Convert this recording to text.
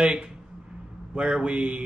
Lake, where we